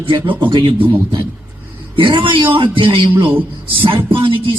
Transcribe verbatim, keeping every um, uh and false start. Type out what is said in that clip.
అధ్యాయంలో ఒక యుద్ధం అవుతుంది. ఇరవయో అధ్యాయంలో సర్పానికి.